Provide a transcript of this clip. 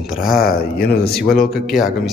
ಒಂಥರ ಏನು ಶಿವಲೋಕಕ್ಕೆ ಆಗಮಿಸಿ.